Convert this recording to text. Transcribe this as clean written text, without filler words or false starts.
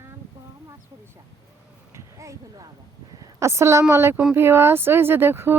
গম আর সরিষা, এই হলো আবার। আসসালামু আলাইকুম ভিউয়ার্স, ওই যে দেখুন।